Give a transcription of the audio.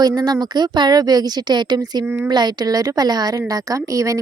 ഇന്ന് നമുക്ക് പഴം ഉപയോഗിച്ചിട്ട് ഏറ്റവും സിമ്പിളായിട്ടുള്ളൊരു പലഹാരം ഉണ്ടാക്കാം. ഈവനിങ്.